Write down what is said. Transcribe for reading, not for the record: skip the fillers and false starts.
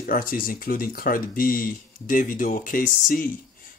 Artists including Cardi B, Davido, KC,